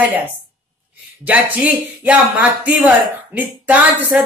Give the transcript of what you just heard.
झाल्यास, ज्याची या मातीवर नितांत श्रद्धा.